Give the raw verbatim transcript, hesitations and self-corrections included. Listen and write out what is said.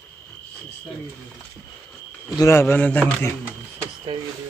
Sesler geliyor. Dur abi, ben neden gideyim? Sesler geliyor.